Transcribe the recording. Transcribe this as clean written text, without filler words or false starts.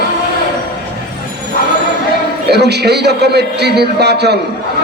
এবং সেই রকম একটি নির্বাচন।